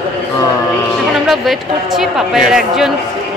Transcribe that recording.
এখন আমরা ওয়েট করছি পাপায়ের একজন।